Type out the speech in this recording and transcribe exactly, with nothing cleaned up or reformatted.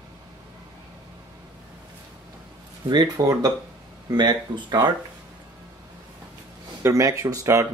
Wait for the Mac to start. Your Mac should start.